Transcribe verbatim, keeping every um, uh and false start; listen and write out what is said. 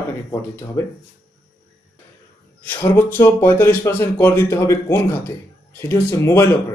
আপনাকে কর দিতে হবে। সর্বোচ্চ পঁয়তাল্লিশ পার্সেন্ট কর দিতে হবে কোন খাতে? সেটি হচ্ছে মোবাইল অপারেটর।